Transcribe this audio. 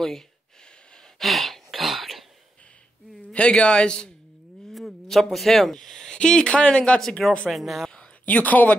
God. Hey guys. What's up with him? He kinda got a girlfriend now. You call a